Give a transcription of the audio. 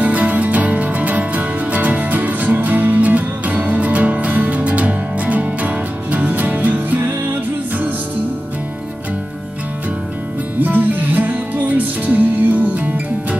You can't resist it when it happens to you.